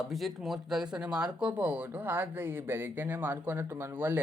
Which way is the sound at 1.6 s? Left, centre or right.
Right.